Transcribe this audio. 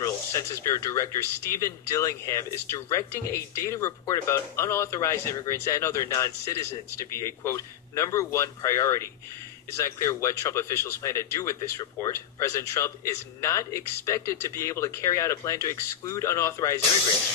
Census Bureau Director Stephen Dillingham is directing a data report about unauthorized immigrants and other non-citizens to be a, quote, number one priority. It's not clear what Trump officials plan to do with this report. President Trump is not expected to be able to carry out a plan to exclude unauthorized immigrants.